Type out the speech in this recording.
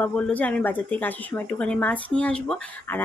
বললো যে আমি বাজার থেকে আসার সময় একটুখানি মাছ নিয়ে আসবো, আর।